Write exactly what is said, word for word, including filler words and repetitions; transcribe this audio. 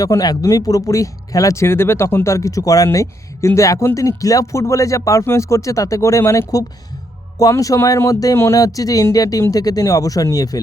যখন একদমই পুরোপুরি খেলা ছেড়ে দেবে তখন তো আর কিছু করার নেই, কিন্তু এখন তিনি ক্লাব ফুটবলে যা পারফরমেন্স করছে তাতে করে মানে খুব কম সময়ের মধ্যেই মনে হচ্ছে যে ইন্ডিয়া টিম থেকে তিনি অবসর নিয়ে ফেলবেন।